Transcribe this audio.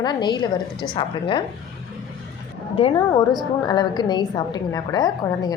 நெய்யில் வறுத்துட்டு சாப்பிடுங்க. தினம் ஒரு ஸ்பூன் அளவுக்கு நெய் சாப்பிட்டிங்கன்னா கூட குழந்தைங்க.